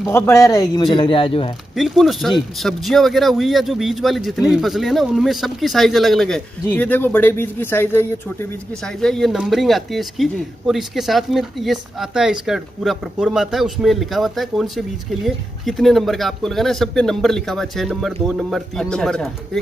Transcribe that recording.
बहुत बढ़िया रहेगी मुझे लग रहा है जो है। बिल्कुल, सब्जियां वगैरह हुई या जो बीज वाली जितनी भी फसलें हैं ना, उनमें सबकी साइज अलग अलग है। ये देखो बड़े बीज की साइज है, ये छोटे बीज की साइज है, ये नंबरिंग आती है इसकी। और इसके साथ में ये आता है, इसका पूरा परफॉर्म आता है, उसमें लिखा हुआ है कौन से बीज के लिए कितने नंबर का आपको लगाना है। सब पे नंबर लिखा हुआ है, 6 number, 2 number, 3 number.